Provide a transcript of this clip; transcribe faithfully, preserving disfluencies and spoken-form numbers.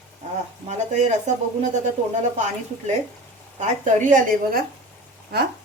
हा, मला तर हे रस्सा बघूनच आता तोंडाला पाणी सुटलंय. काय तरी आले बघा. हा.